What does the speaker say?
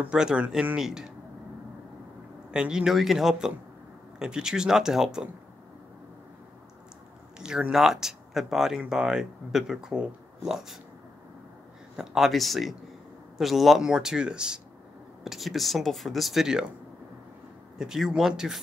Brethren in need, and you know you can help them, and if you choose not to help them, you're not abiding by biblical love. Now, obviously, there's a lot more to this, but to keep it simple for this video, if you want to